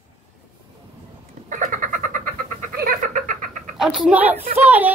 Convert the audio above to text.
That's not funny.